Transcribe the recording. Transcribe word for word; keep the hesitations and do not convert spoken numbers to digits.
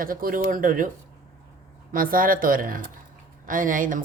ചക്കക്കുരു കൊണ്ടൊരു മസാല തോരനാണ്. അതിനായി നമുക്ക്.